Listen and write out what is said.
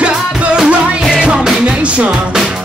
Got the right combination.